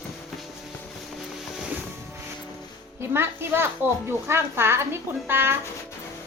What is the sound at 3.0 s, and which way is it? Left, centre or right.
A child's voice, right.